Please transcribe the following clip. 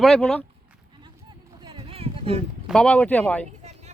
বাড়াইবো না। বাবা বটে ভাই।